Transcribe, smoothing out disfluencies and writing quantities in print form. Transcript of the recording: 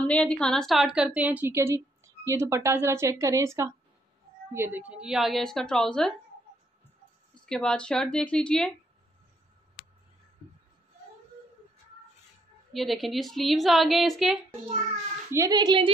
सामने दिखाना स्टार्ट करते हैं, ठीक है जी। ये दुपट्टा ज़रा चेक करें इसका, ये देखें जी, आ गया इसका ट्राउज़र। इसके बाद शर्ट देख लीजिए, ये देखें जी स्लीव्स आ गए इसके, ये देख लें जी।